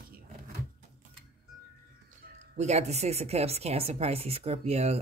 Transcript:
We got the Six of Cups, Cancer, Pisces, Scorpio.